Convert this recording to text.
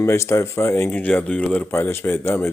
5 Tayfa en güncel duyuruları paylaşmaya devam ediyor.